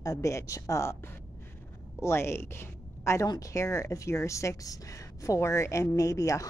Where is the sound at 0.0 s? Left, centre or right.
Left.